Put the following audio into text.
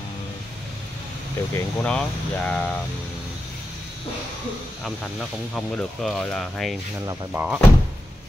Điều kiện của nó và âm thanh nó cũng không có được gọi là hay nên là phải bỏ.